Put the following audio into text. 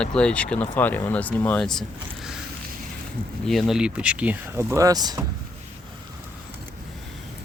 Наклеєчка на фарі, вона знімається. Є наліпочки АБС.